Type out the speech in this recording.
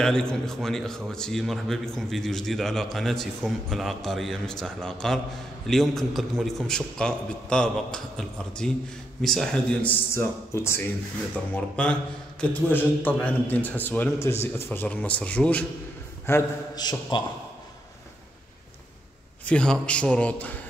عليكم إخواني أخواتي، مرحبا بكم في فيديو جديد على قناتكم العقارية مفتاح العقار. اليوم كنقدم لكم شقة بالطابق الأرضي، مساحة ديال 96 متر مربع، كتواجد طبعا مدينة حسوالم، تجزئة فجر النصر جوج. هاد الشقة فيها شروط.